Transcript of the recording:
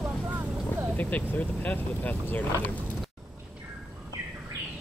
You think they cleared the path or the path was already cleared?